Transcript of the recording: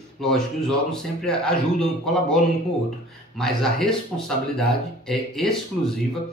Lógico que os órgãos sempre ajudam, colaboram um com o outro, mas a responsabilidade é exclusiva.